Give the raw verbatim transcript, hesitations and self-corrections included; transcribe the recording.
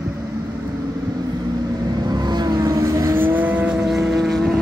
(no speech)